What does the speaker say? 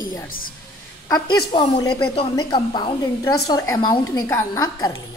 Years. अब इस फॉर्मूले पे तो हमने कंपाउंड इंटरेस्ट और अमाउंट निकालना कर लिया।